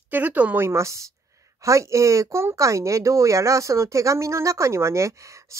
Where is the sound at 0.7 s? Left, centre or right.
Right.